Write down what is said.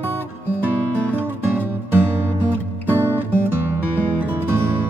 (no speech)